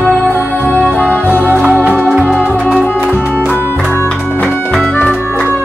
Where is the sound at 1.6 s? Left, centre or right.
Right.